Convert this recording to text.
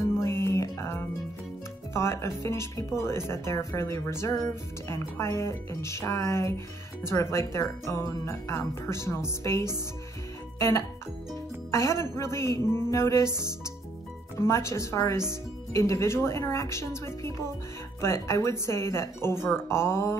Thought of Finnish people is that they're fairly reserved and quiet and shy and sort of like their own personal space. And I haven't really noticed much as far as individual interactions with people, but I would say that overall